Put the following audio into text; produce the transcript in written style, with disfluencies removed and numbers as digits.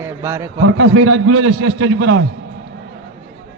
પ્રકાશભાઈ રાજગુરુ stage ઉપર આવે.